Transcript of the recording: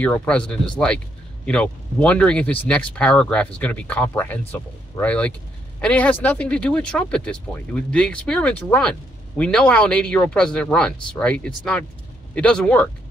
80-year-old president is like, you know, wondering if his next paragraph is going to be comprehensible, right? Like, and it has nothing to do with Trump at this point. The experiment's run. We know how an 80-year-old president runs, right? It's not, it doesn't work.